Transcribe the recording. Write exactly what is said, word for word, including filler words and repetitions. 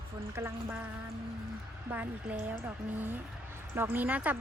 ฝนกำลังบาน บานอีกแล้ว ดอกนี้ ดอกนี้น่าจะ